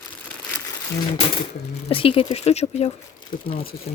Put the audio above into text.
Ну, такі. А скільки ти штучок взяв? 15.